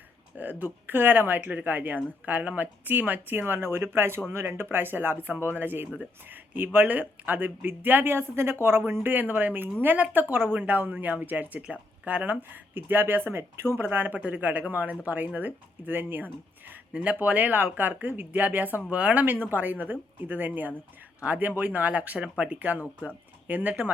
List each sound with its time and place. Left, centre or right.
0.3 s speech: right